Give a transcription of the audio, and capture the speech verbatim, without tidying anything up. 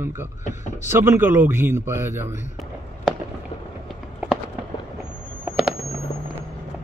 का, सबन का लोग हीन पाया जावे हैं।